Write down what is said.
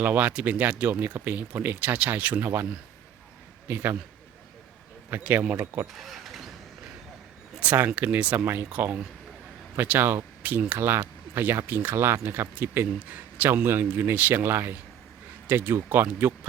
ฆราวาสที่เป็นญาติโยมนี่ก็เป็นพลเอกชาติชายชุนหวัน นี่ครับ พระแก้วมรกต สร้างขึ้นในสมัยของ พระเจ้าพิงคราชพญาพิงคราชนะครับ ที่เป็นเจ้าเมืองอยู่ในเชียงราย จะอยู่ก่อนยุค